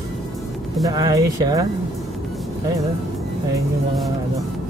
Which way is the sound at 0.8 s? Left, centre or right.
Centre.